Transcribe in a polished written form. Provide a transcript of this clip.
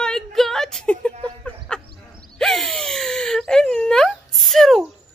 My God! እና ስሩ።